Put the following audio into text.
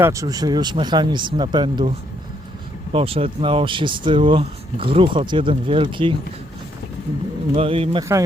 Zaczął się już mechanizm napędu. Poszedł na osi z tyłu. Gruchot jeden wielki. No i mechanizm.